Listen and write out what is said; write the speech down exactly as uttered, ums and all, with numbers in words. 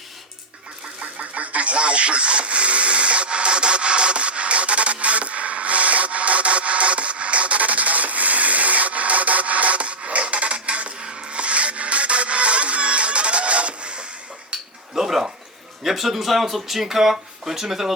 Dobra, nie przedłużając odcinka, kończymy ten.